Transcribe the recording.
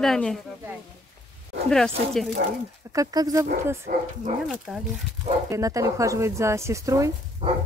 Свидания. Здравствуйте. А как зовут вас? Меня Наталья. Наталья ухаживает за сестрой.